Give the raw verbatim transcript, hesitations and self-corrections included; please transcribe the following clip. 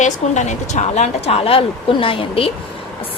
వేసుకుంటానైతే చాలా అంటే చాలా లుక్ ఉన్నాయండి.